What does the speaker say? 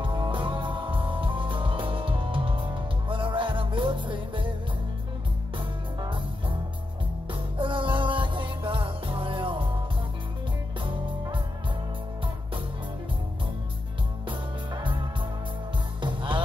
When I ran a milk train, baby, and I learned I can't buy my own.